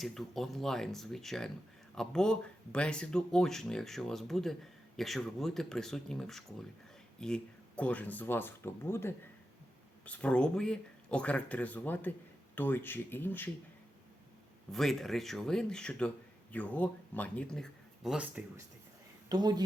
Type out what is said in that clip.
Онлайн, звичайно, або бесіду очну, якщо ви будете присутніми в школі. І кожен з вас, хто буде, спробує охарактеризувати той чи інший вид речовин щодо його магнітних властивостей. Тому,